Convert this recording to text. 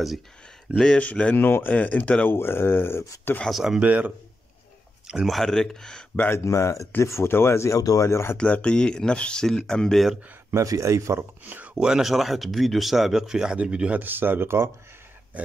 ليش؟ لأنه انت لو تفحص امبير المحرك بعد ما تلفه توازي أو توالي راح تلاقيه نفس الامبير، ما في اي فرق. وأنا شرحت بفيديو سابق في أحد الفيديوهات السابقة.